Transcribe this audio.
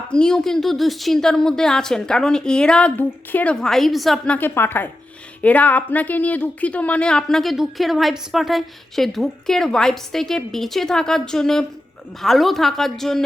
আপনিও কিন্তু দুশ্চিন্তার মধ্যে আছেন, কারণ এরা দুঃখের ভাইবস আপনাকে পাঠায়। এরা আপনাকে নিয়ে দুঃখিত মানে আপনাকে দুঃখের ভাইবস পাঠায়। সেই দুঃখের ভাইবস থেকে বেঁচে থাকার জন্যে, ভালো থাকার জন্যে।